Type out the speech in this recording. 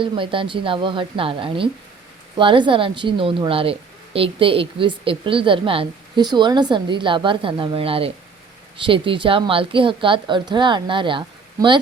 मयतांची नावं हटणार आणि वारसदारांची नोंद होणार आहे. 1 ते 21 एप्रिल दरम्यान ही सुवर्णसंधी लाभार्थ्यांना मिळणार आहे. शेतीच्या मालकी हक्कात अडथळा आणणाऱ्या मयत.